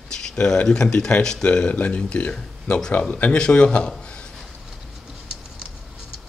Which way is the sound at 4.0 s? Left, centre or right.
Centre.